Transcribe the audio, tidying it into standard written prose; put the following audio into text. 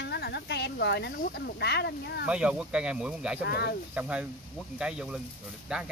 Nó là nó cây em rồi nên nó quất anh một đá lên nhớ không? Mới vô quất cái ngay mũi muốn gãy sống mũi, xong hai quất một cái vô lưng rồi đá.